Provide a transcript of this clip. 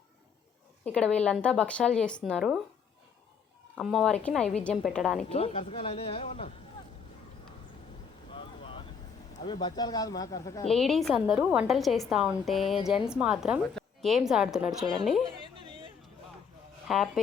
ఇక్కడ వీళ్ళంతా భక్ష్యాలు చేస్తున్నారు అమ్మవారికి నైవేద్యం పెట్టడానికి. అవి బచ్చాలు కాదు మా కరసకాయలు. లేడీస్ అందరూ వంటలు చేస్తూ ఉంటే జెంట్స్ మాత్రం గేమ్స్ ఆడుతున్నారు చూడండి. హ్యాపీ.